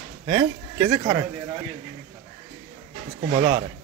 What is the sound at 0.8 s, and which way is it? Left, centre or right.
Speech, centre.